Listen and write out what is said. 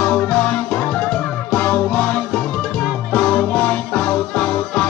เต่างอย เต่างอย เต่างอยเต่าเต่าเต่า